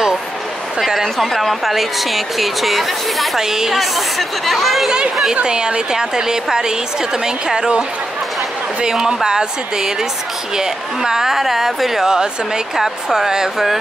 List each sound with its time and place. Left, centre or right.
0.7 s a woman's voice: centre
5.3 s a woman's voice: right
8.9 s speech: centre